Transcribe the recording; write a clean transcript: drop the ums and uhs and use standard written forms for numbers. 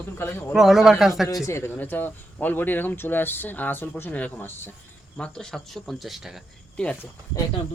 নতুন কালেকশন। পুরো all over কাজ থাকছে। রয়েছে। এই দেখুন, এটা অল বডি এরকম চলে আসছে, আর আসল পোর্শন এরকম আসছে। মাত্র 750 টাকা, ঠিক আছে। এখানে।